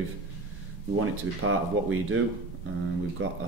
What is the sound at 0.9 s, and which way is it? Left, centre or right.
Speech, right.